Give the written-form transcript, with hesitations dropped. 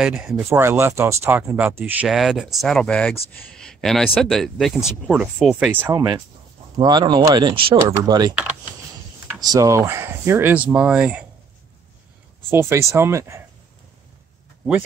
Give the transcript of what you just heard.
And before I left, I was talking about these Shad saddlebags, and I said that they can support a full face helmet. Well, I don't know why I didn't show everybody. So here is my full face helmet with